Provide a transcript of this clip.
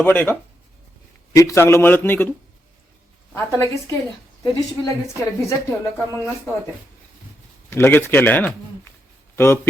गडबड आहे का? पीठ चांगलं मळत नाही का तू? आता लगेच केल्या, त्या दिवशी बी लगेच केलं. भिजत ठेवलं का मग नसतं होते. लगेच केलं आहे ना तर.